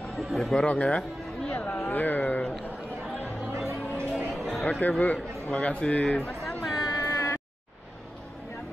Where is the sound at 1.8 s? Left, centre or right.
Left.